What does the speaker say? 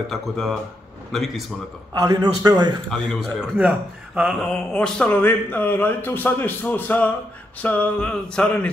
Tako da navikli smo na to. Ali ne uspevaju. Ali ne uspevaju. Da. Ostalo vi radite u sadejstvu sa carinicom.